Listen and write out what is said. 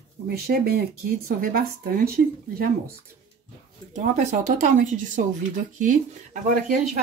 Vou mexer bem aqui, dissolver bastante e já mostro. Então, ó, pessoal, totalmente dissolvido aqui. Agora aqui a gente vai